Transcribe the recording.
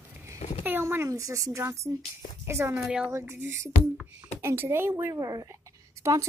Hey y'all, my name is Justin Johnson, is on and today we were sponsored.